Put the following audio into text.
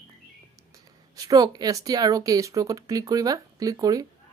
Stroke, STROK, ষ্ট্ৰ'কত click কৰিবা। Click কৰি।